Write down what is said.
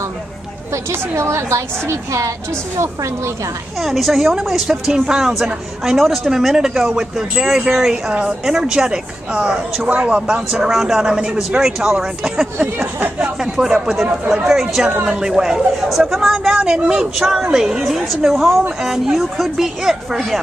But just really likes to be pet, just a real friendly guy. Yeah, and he only weighs 15 pounds, and I noticed him a minute ago with the very, very energetic Chihuahua bouncing around on him, and he was very tolerant and put up with it in a very gentlemanly way. So come on down and meet Charlie. He needs a new home, and you could be it for him.